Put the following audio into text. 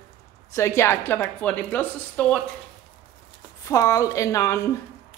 Soo, jo, ekj jleew, ekj woa dee bloos soo voll un dan